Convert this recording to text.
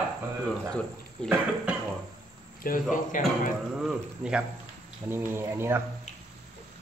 สุดอีหลีโอ้ เจอเสียงแกงไป นี่ครับ วันนี้มีอันนี้เนาะ